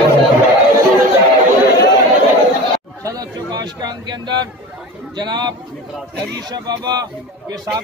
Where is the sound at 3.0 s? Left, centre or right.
Right.